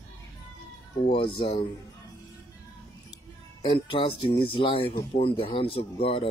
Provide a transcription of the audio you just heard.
who was entrusting his life upon the hands of God.